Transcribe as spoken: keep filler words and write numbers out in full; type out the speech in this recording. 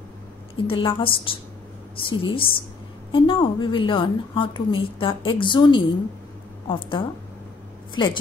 in the last series, and now we will learn how to make the axoneme of the flagellum.